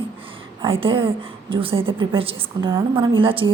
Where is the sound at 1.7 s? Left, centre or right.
Right.